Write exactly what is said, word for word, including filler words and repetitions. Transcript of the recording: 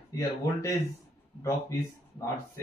Here voltage drop is not same.